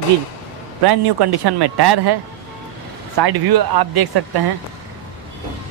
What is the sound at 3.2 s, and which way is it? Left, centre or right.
A man's voice, right.